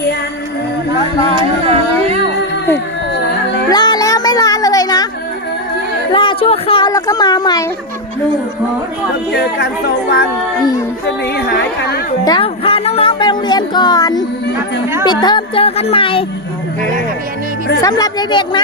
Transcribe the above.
ลาแล้วไม่ลาเลยนะ ลาชั่วคราวแล้วก็มาใหม่ เจอกัน2 วัน จะหนีหายกันอีกแล้ว เดี๋ยวพาน้องๆไปโรงเรียนก่อน ปิดเทอมเจอกันใหม่ สำหรับเด็กๆนะ